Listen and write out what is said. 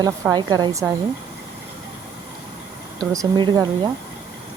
त्याला फ्राय करायचं आहे. थोडंसं मीठ घालूया.